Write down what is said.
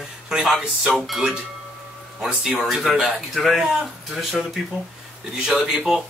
Tony Hawk is so good. I want to see him read the back. Did I show the people? Did you show the people?